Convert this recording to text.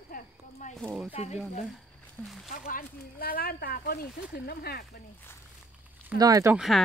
ค่ะ ต้นไม้ โอ้ สุดยอดเลย ผักหวานที่ละลานตาก็นี่คือขึ้นนำฮากบัดนี้ น้อยต้องหา